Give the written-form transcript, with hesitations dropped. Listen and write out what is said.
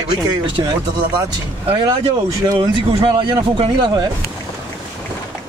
Ještě ne. On to natáčí. A je Láďo, už, Honzíku, už má Láďa nafoukaný lahve.